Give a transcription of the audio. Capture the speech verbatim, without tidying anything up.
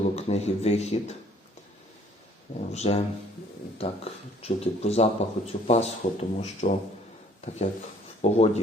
Книги Вихід. Вже так чути по запаху цю Пасху, тому що так як в погоді.